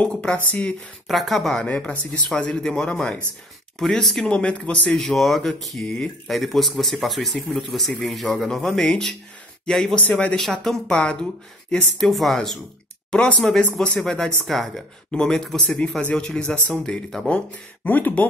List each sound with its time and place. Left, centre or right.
0.0 s speech: centre
1.0 s speech: centre
1.7 s speech: centre
17.8 s speech: left